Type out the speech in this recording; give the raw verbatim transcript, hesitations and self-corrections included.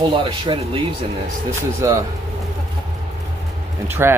Whole lot of shredded leaves in this. This is uh, and trash.